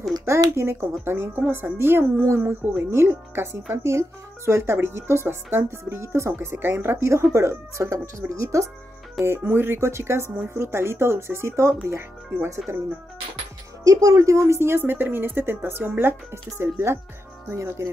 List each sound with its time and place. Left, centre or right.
0.2 s a woman's voice: right
6.5 s speech: right
9.2 s speech: right
13.8 s a woman's voice: right